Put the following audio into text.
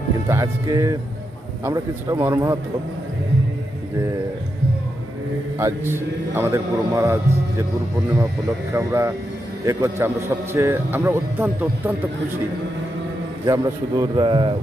কিন্তু আজকে আমরা কিছুটা মর্মাহত যে আজ আমাদের গুরু মহারাজ যে গুরু পূর্ণিমা উপলক্ষে আমরা করছি, আমরা অত্যন্ত অত্যন্ত খুশি যে আমরা সুদূর।